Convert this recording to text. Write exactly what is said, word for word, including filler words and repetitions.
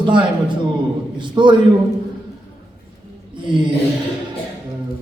Знаємо цю історію і.